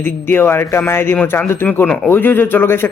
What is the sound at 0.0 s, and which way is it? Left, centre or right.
Speech, left.